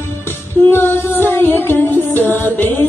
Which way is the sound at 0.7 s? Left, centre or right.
Left.